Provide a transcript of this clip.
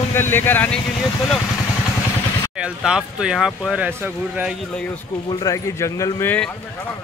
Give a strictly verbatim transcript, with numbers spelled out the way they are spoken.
लेकर आने के लिए। चलो अल्ताफ तो यहाँ पर ऐसा घूर रहा है कि लगे उसको बोल रहा है कि जंगल में।